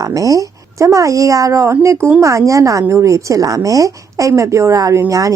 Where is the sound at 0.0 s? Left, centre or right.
Right.